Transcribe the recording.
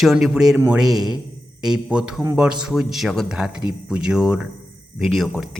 চণ্ডীপুরের মোড়ে এই প্রথম বর্ষ জগদ্ধাত্রী পুজোর ভিডিও করতে।